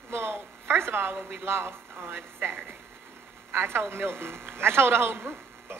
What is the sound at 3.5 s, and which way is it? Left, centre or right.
Speech, right.